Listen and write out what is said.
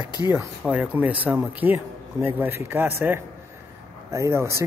Aqui, ó, já começamos aqui, como é que vai ficar, certo? Aí, ó,